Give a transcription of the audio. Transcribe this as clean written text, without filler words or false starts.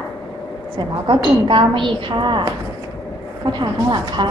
เสร็จแล้วก็จุ่มกาวมาอีกค่ะ ก็ทาข้างหลังค่ะ